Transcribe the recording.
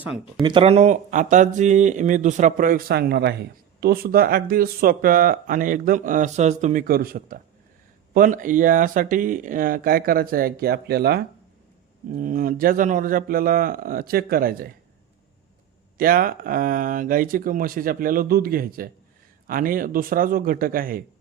सांगतो. मित्रांनो, आता जी मी दुसरा प्रयोग सांगणार आहे तो सुद्धा अगदी सोप्या आणि एकदम सहज तुम्ही करू शकता. पण यासाठी काय करायचं आहे की आपल्याला ज्या जनावरांचे आपल्याला चेक करायचं आहे त्या गाईचे किंवा म्हशीचे आपल्याला दूध घ्यायचं आहे आणि दुसरा जो घटक आहे.